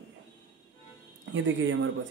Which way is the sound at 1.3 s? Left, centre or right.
Right.